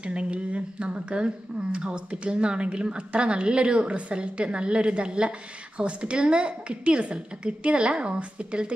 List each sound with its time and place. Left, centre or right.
0.0 s speech: right